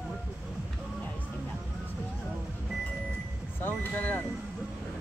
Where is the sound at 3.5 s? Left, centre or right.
Left.